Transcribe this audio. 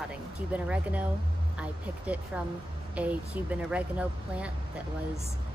Cuban oregano. I picked it from a Cuban oregano plant that was